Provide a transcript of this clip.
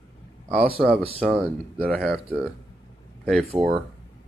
I also have a son that I have to pay for.